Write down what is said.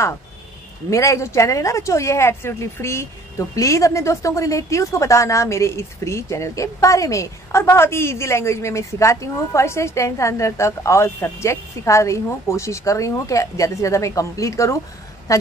मेरा ये जो चैनल है ना बच्चों, ये है एब्सोल्युटली फ्री, तो प्लीज़ अपने दोस्तों को, रिलेटिव्स को बताना मेरे इस फ्री चैनल के बारे में। और बहुत ही इजी लैंग्वेज में मैं सिखाती हूँ, फर्स्ट से 10th standard तक ऑल सब्जेक्ट सिखा रही हूँ, कोशिश कर रही हूँ कि ज़्यादा से ज़्यादा मैं कंप्लीट करूँ। हाँ।